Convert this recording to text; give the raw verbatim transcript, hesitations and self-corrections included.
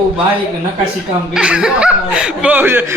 બારીક નકાશી કામ કર્યું. બહુ.